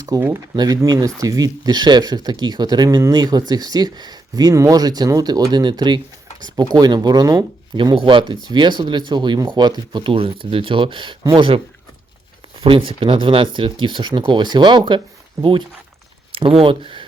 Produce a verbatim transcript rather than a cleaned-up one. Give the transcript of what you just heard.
На відмінності від дешевших таких от ремінних оцих всіх, він може тягнути один і три спокійно борону. Йому хватить весу для цього, йому хватить потужності для цього. Може, в принципі, на дванадцять рядків сошникова сівалка будь. Вот.